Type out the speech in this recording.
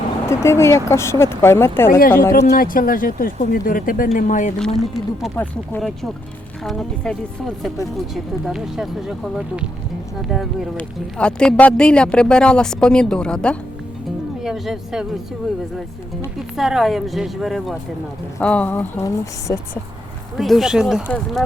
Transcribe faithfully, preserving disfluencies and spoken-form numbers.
Ти диви, яка швидка, і метелика А я ж утром навіть. Почала ж ото ж помідори, тебе немає. Думаю, ну піду попасу курочок, а воно після обід сонце пекуче туди. Ну, зараз уже холодок, треба вирвати їх. А ти бадиля прибирала з помідора, да? Ну, я вже все всю вивезла. Ну, під сараєм же ж виривати треба. Ага, ну все це. Дуже Листя просто.